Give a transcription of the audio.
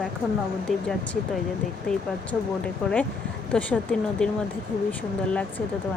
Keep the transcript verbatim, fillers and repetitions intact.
এখন নবদ্বীপ যাচ্ছি। তো এই যে দেখতেই পাচ্ছ বোটে করে। তো সত্যি নদীর মধ্যে খুবই সুন্দর লাগছে। তো তোমার।